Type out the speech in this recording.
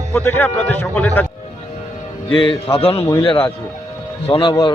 পক্ষ থেকে আপনাদের সকলের কাছে যে সাধারণ মহিলারা আছে,